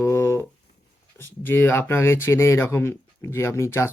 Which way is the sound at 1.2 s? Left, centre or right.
Left.